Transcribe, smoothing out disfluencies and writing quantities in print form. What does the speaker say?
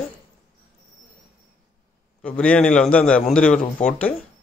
இப்போ பிரியாணியில் வந்து அந்த முந்திரி பருப்பு போட்டு.